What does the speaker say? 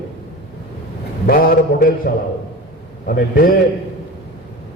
12 model શાળાઓ અને બે.